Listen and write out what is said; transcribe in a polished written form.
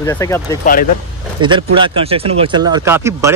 तो जैसा कि आप देख पा रहे हैं इधर पूरा कंस्ट्रक्शन वर्क चल रहा है और काफ़ी बड़े।